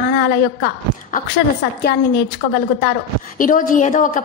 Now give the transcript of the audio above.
జ్ఞానాల యొక్క అక్షర సత్యాన్ని నేర్చుకోగలుగుతారు. ఈరోజు ఏదో ఒక